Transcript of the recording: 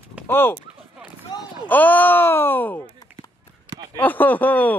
Oh! Oh! Oh!